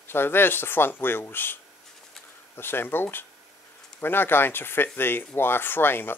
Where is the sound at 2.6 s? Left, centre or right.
Left.